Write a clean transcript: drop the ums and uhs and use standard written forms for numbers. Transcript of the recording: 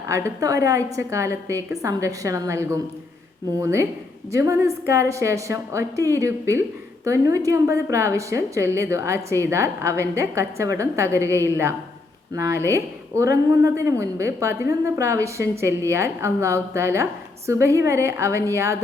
അടുത്ത ഒരാഴ്ച കാലത്തേക്ക് സംരക്ഷണം നൽകും. 3. ജുമ നിസ്കാര ശേഷം ഒറ്റയിരുപ്പിൽ 99 പ്രാവശ്യം ചൊല്ലി ദുആ ചെയ്താൽ അവന്റെ കച്ചവടം തകരുകയില്ല. 4. ഉറങ്ങുന്നതിന് മുൻപ് 11 പ്രാവശ്യം ചൊല്ലിയാൽ അല്ലാഹു തആല സുബഹി വരെ അവൻ യാതൊരു